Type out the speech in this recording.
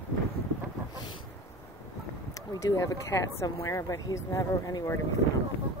We do have a cat somewhere, but he's never anywhere to be found.